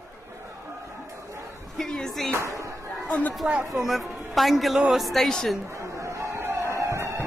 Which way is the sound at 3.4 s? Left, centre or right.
Centre.